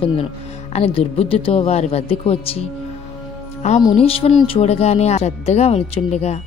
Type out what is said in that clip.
అని దుర్బుద్ధితో వారి వద్దకు వచ్చి ఆ మునీశ్వరుని చూడగానే శ్రద్ధగా వినుచుండగా.